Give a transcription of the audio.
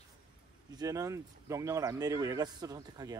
이제는 명령을 안 내리고 얘가 스스로 선택하게.